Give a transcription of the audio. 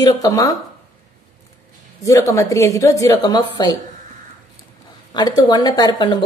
0, 0, 3 எழுதிட்டோம், 0, 5. அடுத்து 1 பேர் பண்ணும்போது.